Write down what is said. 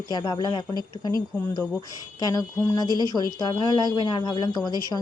আর ভাবলাম এখন একটুখানি ঘুম দেবো, কেন ঘুম না দিলে শরীর তো আর ভালো লাগবে না। আর ভাবলাম তোমাদের সঙ্গে।